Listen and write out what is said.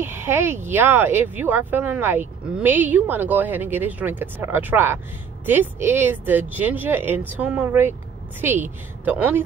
Hey y'all, if you are feeling like me, you want to go ahead and get this drink a try. This is the ginger and turmeric tea. The only